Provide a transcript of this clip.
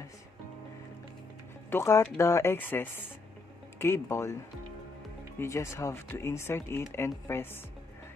To cut the excess cable, you just have to insert it and press.